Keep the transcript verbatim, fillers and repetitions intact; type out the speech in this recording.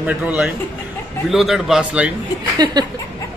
Metro line, below that bus line.